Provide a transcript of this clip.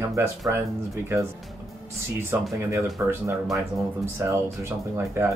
Become best friends because see something in the other person that reminds them of themselves or something like that.